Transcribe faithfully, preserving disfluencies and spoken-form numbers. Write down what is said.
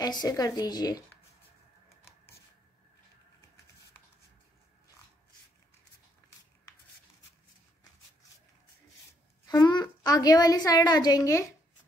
ऐसे कर दीजिए। हम आगे वाली साइड आ जाएंगे।